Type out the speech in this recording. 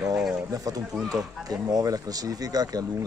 Però abbiamo fatto un punto che muove la classifica, che allunga.